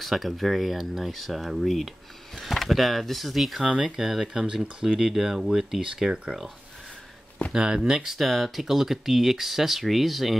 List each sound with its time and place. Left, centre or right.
0.0 s speech: centre
3.6 s speech: centre
3.9 s speech: centre
7.5 s speech: centre